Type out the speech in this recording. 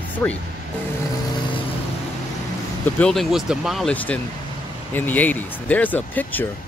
The building was demolished in the 80s. There's a picture.